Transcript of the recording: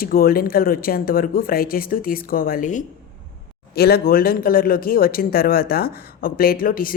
Golden colour వచ్చేంత వరకు fry చేస్తూ తీసుకోవాలి. ఇలా గోల్డెన్ కలర్లోకి వచ్చిన తర్వాత ఒక ప్లేట్లో టిష్యూ.